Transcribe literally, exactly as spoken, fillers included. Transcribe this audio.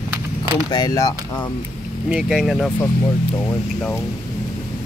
Komm Bella, ähm, wir gehen einfach mal da entlang.